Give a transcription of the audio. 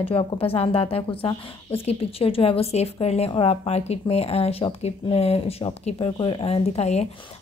जो आपको पसंद आता है खुस्सा, उसकी पिक्चर जो है वो सेव कर लें और आप मार्केट में शॉपकीपर को दिखाइए।